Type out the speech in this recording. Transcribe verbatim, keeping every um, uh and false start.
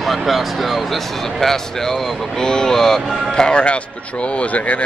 My pastels. This is a pastel of a bull. Uh, Powerhouse Patrol was an N.